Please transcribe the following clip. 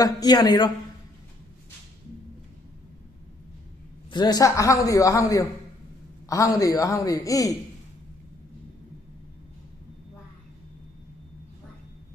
ꯏ ꯍꯥꯟꯅ ꯏꯔꯣ꯫ ꯐꯖꯅ ꯁꯥ ꯑꯍꯥꯡꯕꯗ ꯏꯌꯣ, ꯑꯍꯥꯡꯕꯗ ꯏꯌꯣ, ꯑꯍꯥꯡꯕꯗ ꯏꯌꯣ, ꯑꯍꯥꯡꯕꯗ ꯏꯌꯣ꯫ ꯏ꯫